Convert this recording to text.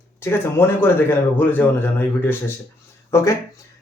ঠিক আছে, মনে করে দেখে নেবে, ভুলে যেও না জানো এই ভিডিও শেষে। ওকে।